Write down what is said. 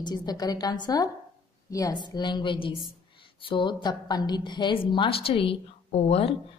Which is the correct answer? Yes, languages. So the Pandit has mastery over